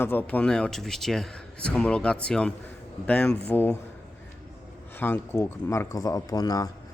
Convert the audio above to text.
Nowe opony oczywiście z homologacją BMW, Hankook, markowa opona.